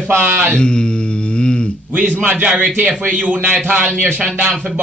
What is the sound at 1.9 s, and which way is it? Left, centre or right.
A man's voice, right.